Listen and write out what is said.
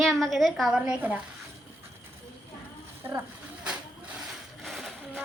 ഇനി നമുക്കിത് കവറിലേക്ക് ഇടാം.